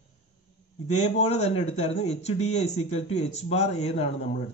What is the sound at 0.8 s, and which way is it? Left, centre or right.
Speech, left.